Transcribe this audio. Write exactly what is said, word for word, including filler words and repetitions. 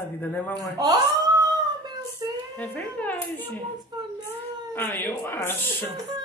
Vida, né, mamãe? Oh, meu Deus! É verdade. Que emocionante. Ah, eu acho.